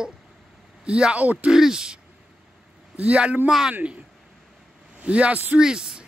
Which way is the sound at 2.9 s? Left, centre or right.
Right.